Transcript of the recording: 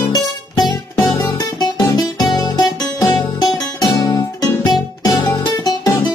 (no speech)